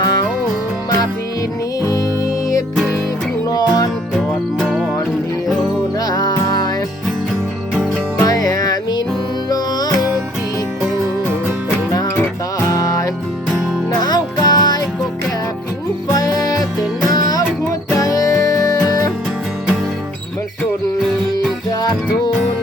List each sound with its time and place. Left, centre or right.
0.0 s music: left
3.5 s music: left
4.1 s music: centre
6.1 s music: left
8.2 s music: left
12.5 s music: left
14.0 s music: left
16.1 s music: left